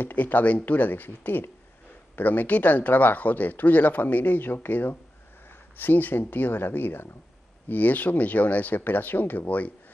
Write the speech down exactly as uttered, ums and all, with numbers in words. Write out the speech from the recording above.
Esta aventura de existir. Pero me quitan el trabajo, destruye la familia y yo quedo sin sentido de la vida, ¿no? Y eso me lleva a una desesperación que voy.